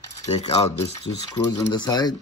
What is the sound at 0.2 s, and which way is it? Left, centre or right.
Speech, centre.